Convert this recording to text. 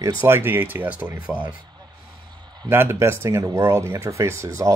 It's like the ATS-25. Not the best thing in the world. The interface is all